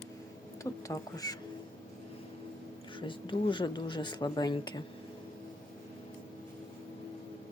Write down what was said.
Тут також щось дуже-дуже слабеньке.